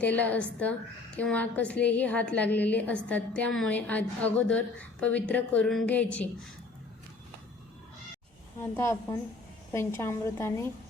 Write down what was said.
असतं किंवा कसलेही हात लागलेले असतात, त्यामुळे अगोदर पवित्र करून घ्यायची. आता आपण पंचामृताने.